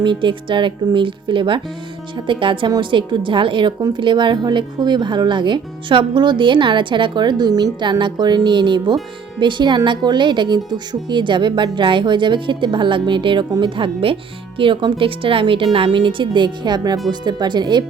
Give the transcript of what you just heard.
Texture, একটু milk flavour, সাথে কাঁচামরিচ, একটু ঝাল, এরকম ফ্লেভার হলে খুবই ভালো লাগে। সবগুলো দিয়ে নাড়াচাড়া করে 2 মিনিট রান্না করে নিয়ে নিব। বেশি রান্না করলে এটা কিন্তু শুকিয়ে যাবে বা ড্রাই হয়ে যাবে, খেতে ভালো লাগবে না, এটা এরকমই থাকবে। কীরকম টেক্সচার আমি এটা নামিয়ে নিচ্ছি দেখে আপনারা বুঝতে পারছেন। এই